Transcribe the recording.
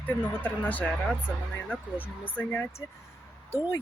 Активного тренажера, це в мене є на кожному занятті, то